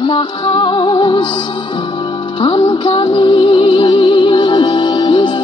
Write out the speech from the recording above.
Nach Haus am Kamin.